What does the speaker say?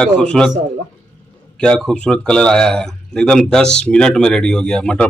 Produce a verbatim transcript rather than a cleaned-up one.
खूबसूरत, क्या खूबसूरत कलर आया है, एकदम दस मिनट में रेडी हो गया मटर।